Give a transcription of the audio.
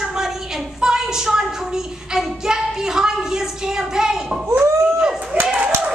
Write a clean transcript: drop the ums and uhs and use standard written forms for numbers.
Money and find Sean Cooney and get behind his campaign. Because this